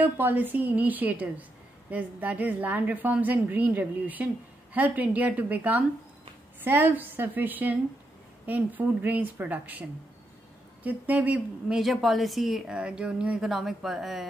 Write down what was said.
Policy initiatives, that is land reforms and green revolution, helped India to become self-sufficient in food grains production. जितने भी major policy जो new economic